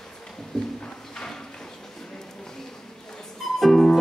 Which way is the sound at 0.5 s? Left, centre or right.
Left.